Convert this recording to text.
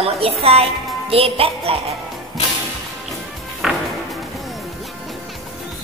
Yesai di Bethlehem.